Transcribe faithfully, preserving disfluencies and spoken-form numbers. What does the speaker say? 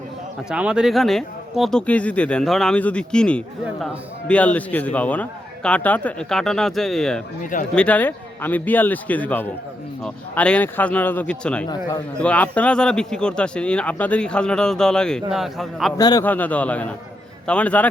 আচ্ছা, আমাদের এখানে কত কেজিতে দেন? ধরেন আমি যদি কিনি তা বিয়াল্লিশ কেজি পাবো না? কাটাতে কাটা না হচ্ছে ইয়ে, মিটারে আমি বিয়াল্লিশ কেজি পাবো। ও, আর এখানে খাজনাটা তো কিচ্ছু নাই। এবং আপনারা যারা বিক্রি করতে আসেন, ইন- আপনাদের কি খাজনাটা দেওয়া লাগে? আপনারও খাজনা দেওয়া লাগে না। তার মানে যারা।